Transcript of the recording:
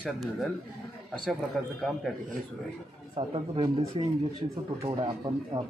दिलं जाईल. अशा प्रकारचं काम त्या ठिकाणी सुरू आहे. सातारा रेमडेसिवीर इंजेक्शनचा तुटवडा आहे. आपण.